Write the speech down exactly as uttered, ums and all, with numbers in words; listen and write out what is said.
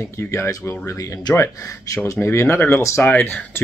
You guys will really enjoy it. Shows maybe another little side to